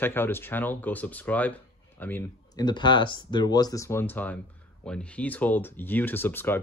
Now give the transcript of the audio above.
Check out his channel, go subscribe. I mean, in the past, there was this one time when he told you to subscribe.